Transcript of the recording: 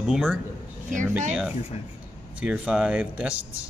Boomer. And we're making a Fear 5. Fear 5 test.